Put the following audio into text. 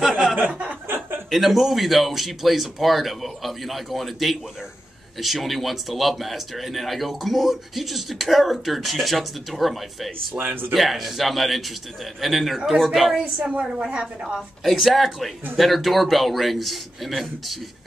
In the movie, though, she plays a part of you know, I go on a date with her, and she only wants the Love Master. And then I go, come on, he's just a character. And she shuts the door in my face. Slams the door. Yeah, she says, I'm not interested then. And then her doorbell. It's very similar to what happened off. Exactly. Then her doorbell rings, and then she...